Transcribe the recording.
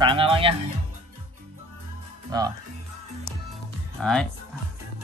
Sáng các bác nhá. Rồi. Đấy.